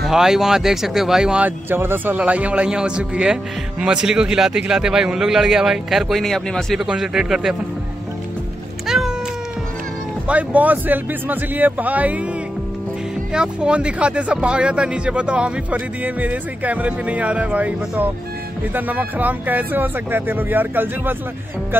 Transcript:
भाई वहाँ देख सकते हो भाई, वहाँ जबरदस्त लड़ाइयाँ वड़ाइयाँ हो चुकी है, मछली को खिलाते खिलाते भाई उन लोग लड़ गया भाई। खैर कोई नहीं, अपनी मछली पे कॉन्सेंट्रेट करते हैं अपन। भाई बहुत सेल्फिश मछली है भाई, यहाँ फोन दिखाते सब भाग जाता नीचे। बताओ हम ही फरी दिए, मेरे से ही कैमरे पे नहीं आ रहा है भाई। बताओ इतना नमक हराम कैसे हो सकता है ते लोग यार। कलयुग।